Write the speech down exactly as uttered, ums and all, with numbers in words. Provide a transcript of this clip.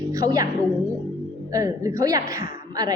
เขาอยากรู้ เออหรือเขาอยากถามอะไร